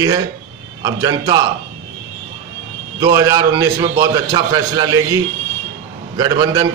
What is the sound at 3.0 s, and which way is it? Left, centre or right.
A man's voice, centre.